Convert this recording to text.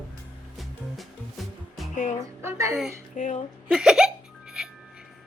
해요. 빨리. 해요.